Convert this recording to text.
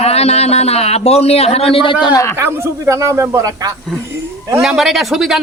না না না, বউ নিয়ে হারানি যাইতো না। কাম সুবিধা না মেম্বার একটা। নাম্বার এটা সুবিধা।